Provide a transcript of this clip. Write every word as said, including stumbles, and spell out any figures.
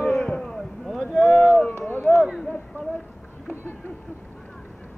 Молодец! Молодец!